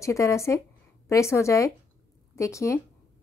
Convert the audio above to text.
अच्छी तरह से प्रेस हो जाए। देखिए।